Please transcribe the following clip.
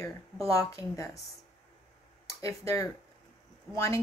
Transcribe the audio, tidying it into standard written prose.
Blocking this. If they're wanting